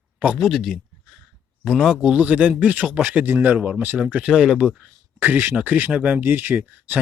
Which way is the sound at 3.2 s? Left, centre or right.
Right.